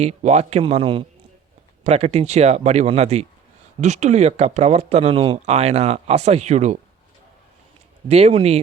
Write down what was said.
వాక్యం మనం ప్రకటించబడి ఉన్నది. దుష్టుల యొక్క ప్రవర్తనను ఆయన అసహ్యుడు. దేవుని.